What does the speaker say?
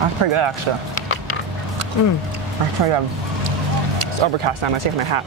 That's pretty good, actually. That's pretty good. It's overcast now. I'm going to take my hat.